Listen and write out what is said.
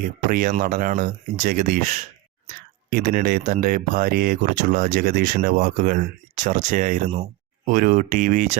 പ്രിയ നടനാണ് ജഗദീഷ്. ഇതിനിടെ തന്റെ ഭാര്യയെക്കുറിച്ചുള്ള ജഗദീഷിന്റെ വാക്കുകൾ ചർച്ചയായിരുന്നു. ഒരു TV.